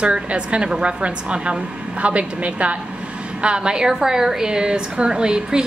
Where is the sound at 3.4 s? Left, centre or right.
Right.